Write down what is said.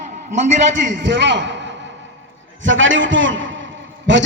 मंदिराची सेवा, सकाळी उठून.